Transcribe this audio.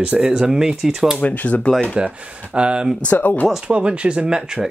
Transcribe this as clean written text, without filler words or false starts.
It is a meaty 12 inches of blade there. What's 12 inches in metric?